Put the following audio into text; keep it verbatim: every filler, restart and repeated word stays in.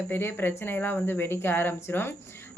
பெரிய பிரச்சனையெல்லாம் வந்து வெடிக்க ஆரம்பிச்சிரும்.